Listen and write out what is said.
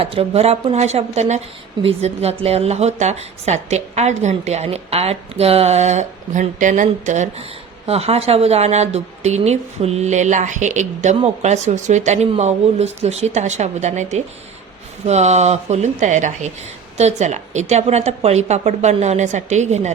रात्रभर आपण हा साबुदाणा भिजत घातलेला होता 7 ते 8 घंटे आणि 8 घंट्यानंतर हा साबुदाणा दुपटीने फुललेला आहे. एकदम मोकळा, सुळसुळीत आणि मऊ लुसलुशीत हा साबुदाणा इथे फुलून तयार आहे. तर चला, इथे आपण आता पळी पापड बनवण्यासाठी घेणार.